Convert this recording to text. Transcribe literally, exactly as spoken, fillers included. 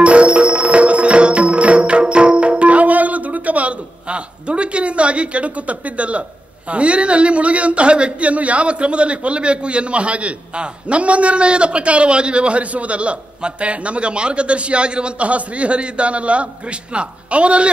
ಯಾವಾಗಲೂ ದುಡುಕಬಾರದು. ದುಡುಕಿನಿಂದಾಗಿ ಕೆಡುಕು ತಪ್ಪಿದ್ದಲ್ಲ. ನೀರಿನಲ್ಲಿ ಮುಳುಗಿದಂತಹ ವ್ಯಕ್ತಿಯನ್ನು ಯಾವ ಕ್ರಮದಲ್ಲಿ ಕೊಲ್ಲಬೇಕು ಎನ್ನುವ ಹಾಗೆ ನಮ್ಮ ನಿರ್ಣಯದ ಪ್ರಕಾರವಾಗಿ ವ್ಯವಹರಿಸುವುದಲ್ಲ. ಮತ್ತೆ ನಮಗೆ ಮಾರ್ಗದರ್ಶಿಯಾಗಿರುವಂತಹ ಶ್ರೀಹರಿ ಇದ್ದಾನಲ್ಲ, ಕೃಷ್ಣ, ಅವನಲ್ಲಿ.